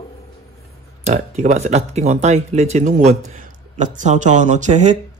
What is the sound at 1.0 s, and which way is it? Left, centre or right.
A man's voice, centre.